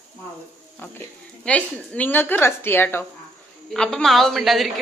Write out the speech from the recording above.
മാവ്. Okay guys, നിങ്ങൾക്ക് rest ചെയ്യാം കേട്ടോ. അപ്പൊ മാവ് മിണ്ടാതിരിക്കും.